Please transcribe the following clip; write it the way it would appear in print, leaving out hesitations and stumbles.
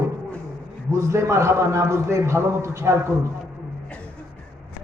বুঝলে মারহাবা, না বুঝলে ভালো মতো খেয়াল করুন।